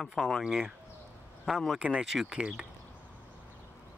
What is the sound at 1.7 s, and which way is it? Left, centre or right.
Speech, centre.